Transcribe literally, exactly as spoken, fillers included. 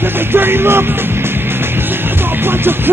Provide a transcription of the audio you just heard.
Give me dirty look. That's a bunch of.